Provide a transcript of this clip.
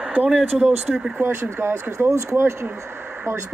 Don't answer those stupid questions, guys, because those questions are.